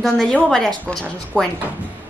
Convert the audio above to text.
Donde llevo varias cosas, os cuento.